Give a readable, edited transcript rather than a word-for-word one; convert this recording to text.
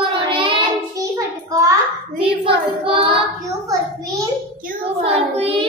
Orange. P for peacock. V for peacock. Q for queen. Q for queen.